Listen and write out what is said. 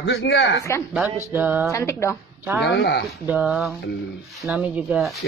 Bagus nggak? Bagus kan? Bagus dong. Cantik dong. Cantik dong. Nami juga.